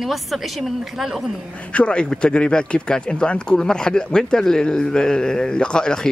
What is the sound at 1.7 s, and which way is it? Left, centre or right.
A woman's voice, centre.